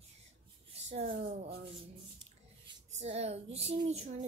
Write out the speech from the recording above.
So you see me trying to